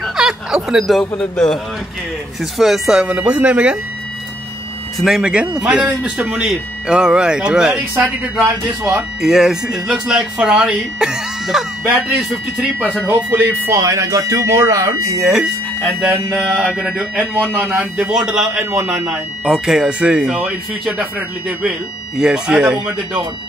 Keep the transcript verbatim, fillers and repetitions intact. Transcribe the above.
Open the door, open the door. Okay. It's his first time on the... What's his name again? What's his name again? My name is Mister Munir. All right, right. I'm very excited to drive this one. Yes. It looks like Ferrari. The battery is fifty-three percent. Hopefully it's fine. I got two more rounds. Yes. And then uh, I'm gonna do N one nine nine. They won't allow N one nine nine. Okay, I see. So in future definitely they will. but Yes, yeah. At the moment they don't.